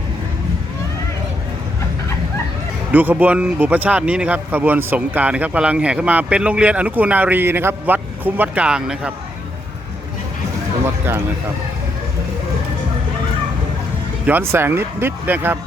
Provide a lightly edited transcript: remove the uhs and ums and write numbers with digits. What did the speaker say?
ดูขบวนบุพชาตินี้นะครับขบวนสงกรานต์นะครับกำลังแห่ขึ้นมาเป็นโรงเรียนอนุกูลนารีนะครับ วัดคุ้มวัดกลางนะครับ คุ้มวัดกลางนะครับ ย้อนแสงนิดๆนะครับ